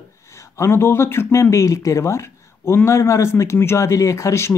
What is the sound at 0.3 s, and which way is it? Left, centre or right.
Speech, left.